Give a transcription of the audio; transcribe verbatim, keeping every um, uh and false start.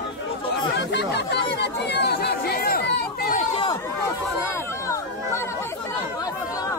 Santa Catarina te ama, presidente! Bolsonaro!